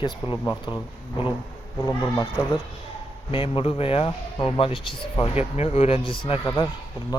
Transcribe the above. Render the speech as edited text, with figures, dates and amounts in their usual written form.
Bulundurmaktadır. Memuru veya normal işçisi fark etmiyor. Öğrencisine kadar.